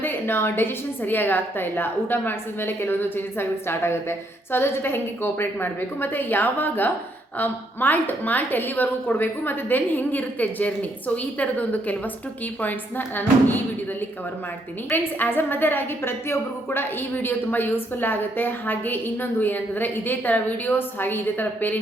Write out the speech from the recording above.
Digestion ಸರಿಯಾಗಿ ಆಗ್ತಾ ಇಲ್ಲ, ಊಟ ಮಾಡಿಸಿದ ಮೇಲೆ ಕೆಲವೊಂದು ಚೇಂಜಸ್ ಆಗಿ ಸ್ಟಾರ್ಟ್ ಆಗುತ್ತೆ. ಸೊ ಅದ್ರ ಜೊತೆ ಹೆಂಗೆ ಕೋಆಪ್ರೇಟ್ ಮಾಡಬೇಕು, ಮತ್ತು ಯಾವಾಗ ಮಾಲ್ಟ್ ಎಲ್ಲಿವರೆಗೂ ಕೊಡಬೇಕು, ಮತ್ತು then ಹೆಂಗಿರುತ್ತೆ ಜರ್ನಿ. ಸೊ ಈ ಥರದೊಂದು ಕೆಲವಷ್ಟು ಕೀ ಪಾಯಿಂಟ್ಸ್ನ ನಾನು ಈ ವಿಡಿಯೋದಲ್ಲಿ ಕವರ್ ಮಾಡ್ತೀನಿ. Friends, as a mother ಆಗಿ ಪ್ರತಿಯೊಬ್ಬರಿಗೂ ಕೂಡ ಈ ವಿಡಿಯೋ ತುಂಬ ಯೂಸ್ಫುಲ್ ಆಗುತ್ತೆ. ಹಾಗೆ ಇನ್ನೊಂದು ಏನಂತಂದರೆ, ಇದೇ ಥರ ವಿಡಿಯೋಸ್ ಹಾಗೆ ಇದೇ ಥರ ಪೇರೆಂಟ್.